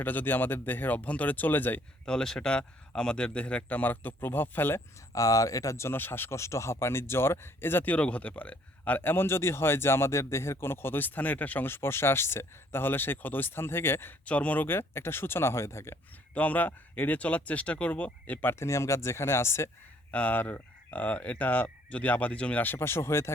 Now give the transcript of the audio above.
সেটা যদি আমাদের দেহের অভ্যন্তরে চলে যায় তাহলে সেটা আমাদের দেহের একটা মারাত্মক প্রভাব ফেলে। আর এটার জন্য শ্বাসকষ্ট, হাঁপানি, জ্বর এ জাতীয় রোগ হতে পারে। আর এমন যদি হয় যে আমাদের দেহের কোনো ক্ষতস্থানে এটা সংস্পর্শে আসছে, তাহলে সেই ক্ষতস্থান থেকে চর্মরোগের একটা সূচনা হয়ে থাকে। তো আমরা এড়িয়ে চলার চেষ্টা করব এই পার্থেনিয়াম গাছ যেখানে আছে। আর এটা যদি আবাদি জমির আশেপাশেও হয়ে থাকে।